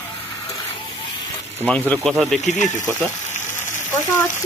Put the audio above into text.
মাংসটা কষা দেখিয়ে দিয়েছো? কষা কষা হচ্ছে।